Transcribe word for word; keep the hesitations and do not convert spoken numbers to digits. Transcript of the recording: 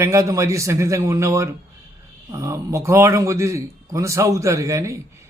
రంగాతో మరీ సన్నిహితంగా ఉన్నవారు ముఖవాడం కొద్దీ కొనసాగుతారు కానీ.